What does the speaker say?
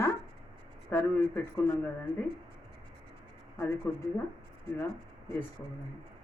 తరిమి పెట్టుకున్నాం కదండి, అది కొద్దిగా ఇలా వేసుకోవాలండి.